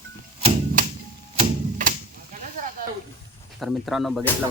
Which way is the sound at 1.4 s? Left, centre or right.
Right.